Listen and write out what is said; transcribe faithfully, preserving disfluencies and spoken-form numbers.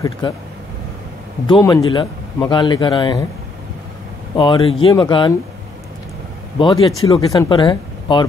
Feet का दो मंजिला मकान लेकर आए हैं और ये मकान बहुत ही अच्छी लोकेशन पर है और।